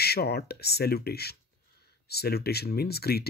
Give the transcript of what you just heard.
Short salutation. Salutation means greeting.